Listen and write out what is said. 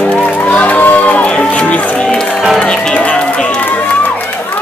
Merry Christmas. Happy Holidays.